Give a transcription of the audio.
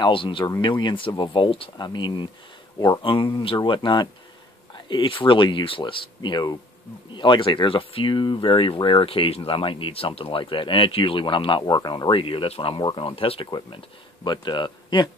Thousands or millionths of a volt, I mean, or ohms or whatnot, it's really useless. You know, like I say, there's a few very rare occasions I might need something like that, and it's usually when I'm not working on the radio. That's when I'm working on test equipment. But, yeah,